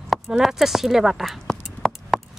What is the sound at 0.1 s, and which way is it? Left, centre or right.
Speech, centre.